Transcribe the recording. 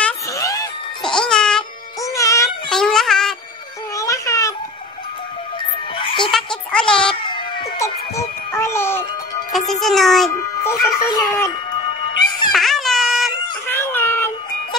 Ingat! Ingat! Kayong lahat. Ingat lahat. Kita-kits ulit. Kita-kits ulit. Sa susunod. Sa susunod. Paalam! Paalam!